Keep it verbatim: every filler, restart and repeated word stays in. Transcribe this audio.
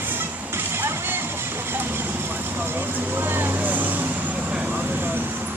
I win!